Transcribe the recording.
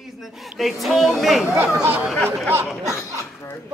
They told me.